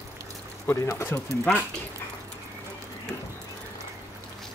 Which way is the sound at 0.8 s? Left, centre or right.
Left.